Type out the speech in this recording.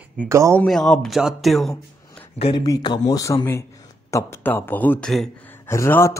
गांव में आप जाते हो, गर्मी का मौसम है, तपता बहुत है, रात।